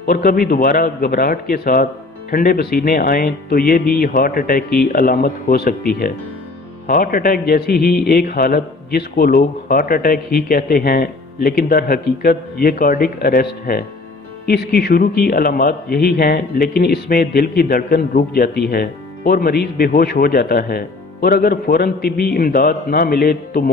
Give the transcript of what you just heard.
और कभी दोबारा घबराहट के साथ ठंडे पसीने आएँ तो ये भी हार्ट अटैक की अलामत हो सकती है। हार्ट अटैक जैसी ही एक हालत जिसको लोग हार्ट अटैक ही कहते हैं, लेकिन दर हकीकत ये कार्डियक अरेस्ट है। इसकी शुरू की अलामत यही हैं, लेकिन इसमें दिल की धड़कन रुक जाती है और मरीज़ बेहोश हो जाता है और अगर फ़ौरन तिब्बी इमदाद ना मिले तो।